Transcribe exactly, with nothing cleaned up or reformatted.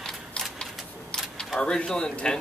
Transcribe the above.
Our original intent.